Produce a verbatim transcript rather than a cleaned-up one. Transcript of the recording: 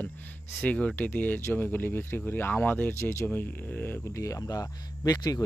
Security দিয়ে জমিগুলি বিক্রি করি। আমাদের যে জমিগুলি আমরা বিক্রি করি।